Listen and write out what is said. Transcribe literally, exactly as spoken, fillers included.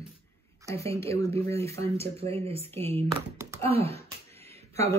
I think it would be really fun to play this game. Oh, probably.